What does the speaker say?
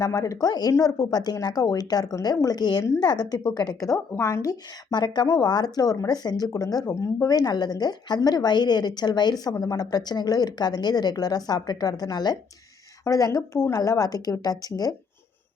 மாதிரி இருக்கும். இன்னொரு பூ பார்த்தீங்கன்னாக்கா ஒயிட்டாக இருக்குங்க. உங்களுக்கு எந்த அகத்திப்பூ கிடைக்குதோ வாங்கி மறக்காமல் வாரத்தில் ஒரு முறை செஞ்சு கொடுங்க, ரொம்பவே நல்லதுங்க. அது மாதிரி வயிறு எரிச்சல், வயிறு சம்மந்தமான பிரச்சனைகளும் இருக்காதுங்க இது ரெகுலராக சாப்பிட்டுட்டு வரதுனால. அவ்வளோதாங்க, பூ நல்லா வதக்கி விட்டாச்சுங்க.